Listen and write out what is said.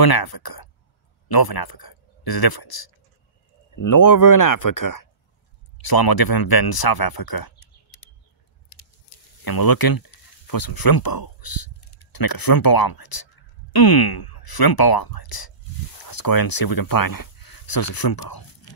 Africa. Northern Africa. There's a difference. Northern Africa. It's a lot more different than South Africa. And we're looking for some shrimpos to make a shrimpo omelet. Shrimpo omelet. Let's go ahead and see if we can find some shrimpo.